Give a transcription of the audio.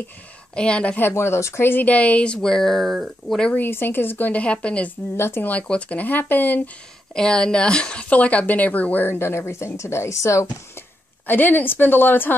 And I've had one of those crazy days where whatever you think is going to happen is nothing like what's going to happen. And I feel like I've been everywhere and done everything today. So I didn't spend a lot of time.